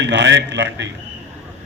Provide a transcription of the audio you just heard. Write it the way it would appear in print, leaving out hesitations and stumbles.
నాయక్ లాంటి.